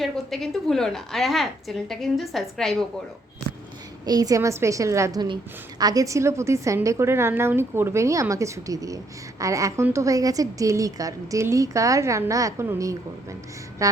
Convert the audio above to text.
Share করতে কিন্তু ভুলো না। আর হ্যাঁ, চ্যানেলটাকে কিন্তু সাবস্ক্রাইবও করো। এই যে আমার স্পেশাল রাঁধুনি, আগে ছিল প্রতি সানডে করে রান্না উনি করবেনই আমাকে ছুটি দিয়ে, আর এখন তো হয়ে গেছে ডেলিকার রান্না এখন উনিই করবেন।